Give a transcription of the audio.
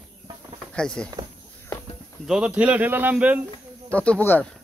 খাইছে। যত ঠেলা ঠেলা নামবেন তত উপকার।